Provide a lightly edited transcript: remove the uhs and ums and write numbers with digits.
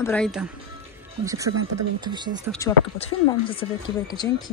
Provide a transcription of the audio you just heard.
Dobra, idę. Jak się przegląd podobał, oczywiście zostawcie łapkę pod filmem. Za co wielkie, wielkie dzięki.